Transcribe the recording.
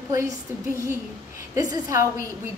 Place to be. This is how we